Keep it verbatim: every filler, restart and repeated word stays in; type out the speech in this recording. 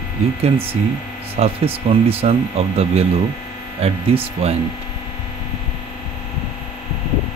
You can see surface condition of the bellow at this point.